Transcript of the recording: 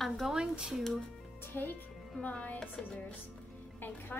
I'm going to take my scissors and kind